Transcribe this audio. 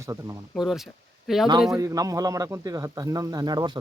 ಆತ್ರಿ ನಮ್ಮನ್ನ. 3 ವರ್ಷ. ಯಾವ? ನಾವು ಈಗ ನಮ್ಮ ಹೊಲ ಮಾಡಕ್ಕಂತ ಈಗ 10, 11, 12 ವರ್ಷ.